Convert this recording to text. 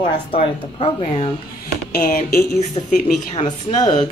I started the program, and it used to fit me kind of snug.